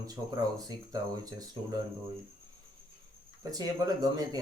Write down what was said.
છોકરાઓ શીખતા હોય છે, સ્ટુડન્ટ હોય, પછી એ ભલે ગમે ત્યાં.